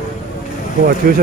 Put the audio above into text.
ここは駐車。